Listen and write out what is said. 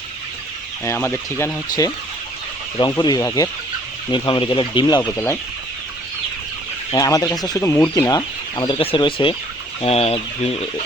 আমাদের ঠিকানা হচ্ছে রংপুর বিভাগের নীলফামারী জেলার ডিমলা উপজেলায়। আমাদের কাছে শুধু মুরগি না, আমাদের কাছে রয়েছে।